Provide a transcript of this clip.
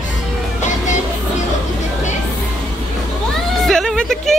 And then seal it with a kiss. Seal it with a kiss.